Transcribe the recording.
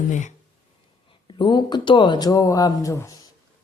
તમે લુક તો જો, આમ જો.